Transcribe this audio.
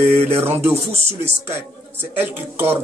Les rendez-vous sur le Skype. C'est elle qui coordonne.